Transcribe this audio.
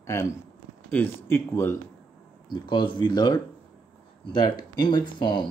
M is equal, because we learned that image formed.